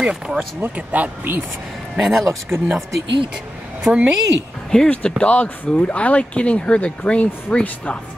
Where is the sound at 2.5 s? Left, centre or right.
Right.